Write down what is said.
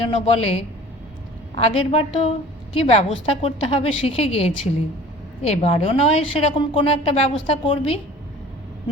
জন্য বলে, আগেরবার তো কি ব্যবস্থা করতে হবে শিখে গিয়েছিলি, এবারও নয় সেরকম কোনো একটা ব্যবস্থা করবি।